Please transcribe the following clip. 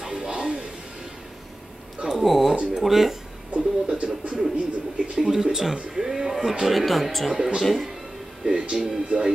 こうこれ子供たちの来る人数も劇的に増えたんですよ。これ取れたんちゃう？これ人材。